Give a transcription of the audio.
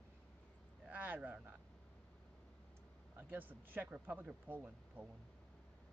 I'd rather not. I guess the Czech Republic or Poland. Poland.